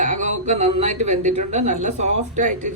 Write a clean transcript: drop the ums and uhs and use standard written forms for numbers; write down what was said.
അകമൊക്കെ നന്നായിട്ട് വെന്തിട്ടുണ്ട്. നല്ല സോഫ്റ്റ് ആയിട്ട്.